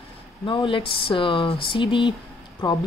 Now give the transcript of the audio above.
Now let's see the problem.